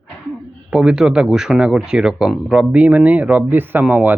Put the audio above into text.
পবিত্রতা ঘোষণা করছি এরকম। রব্বি মানে রব্বি সামাওয়াত।